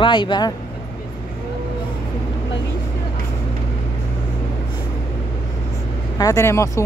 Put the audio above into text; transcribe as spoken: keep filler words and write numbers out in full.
River. Acá tenemos un